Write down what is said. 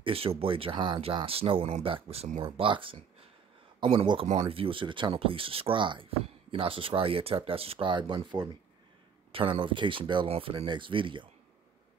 It's your boy Jahan Jon Snow, and I'm back with some more boxing. I want to welcome all the viewers to the channel. Please subscribe. You're not subscribed yet, tap that subscribe button for me. Turn the notification bell on for the next video.